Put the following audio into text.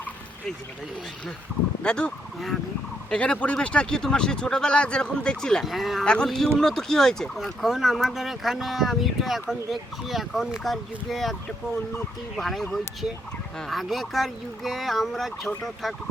এই যে দাদু, এখানে পরিবেশটা কি তোমার সেই ছোটবেলায় যেরকম দেখছিলা, এখন কি উন্নত কি হয়েছে? এখন আমাদের এখানে আমি তো এখন দেখছি এখনকার যুগে একটুকু উন্নতি ভালোই হচ্ছে। আগেকার যুগে আমরা ছোট থাকতে।